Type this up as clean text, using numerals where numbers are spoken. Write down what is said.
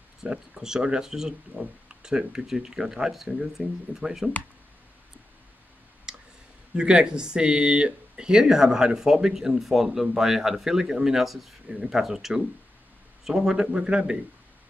So that conserved residues of particular types can give things information. You can actually see here you have a hydrophobic and followed by hydrophilic amino acids in pattern 2. So what could that be?